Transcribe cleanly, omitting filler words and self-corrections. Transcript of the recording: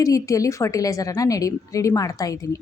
ಈ ರೀತಿಯಲ್ಲಿ ಫರ್ಟಿಲೈಸರನ್ನು ರೆಡಿ ಮಾಡ್ತಾ ಇದ್ದೀನಿ.